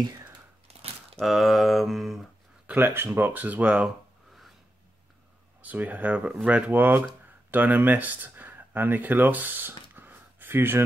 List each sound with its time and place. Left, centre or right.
1.2 s a sound: centre
2.6 s speech: right
5.6 s speech: right